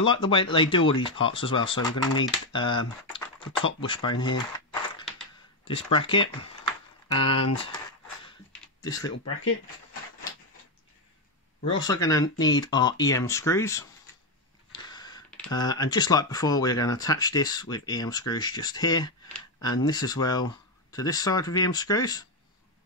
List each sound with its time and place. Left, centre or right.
0.0 s speech: centre
5.7 s speech: centre
8.8 s speech: centre
11.6 s speech: centre